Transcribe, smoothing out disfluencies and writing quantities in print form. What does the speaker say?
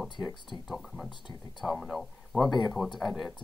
.txt document to the terminal. We won't be able to edit.